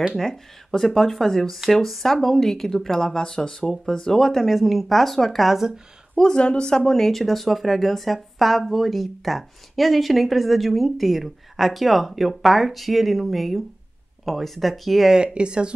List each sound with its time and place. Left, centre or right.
0.2 s speech: centre
6.1 s speech: centre
15.1 s speech: right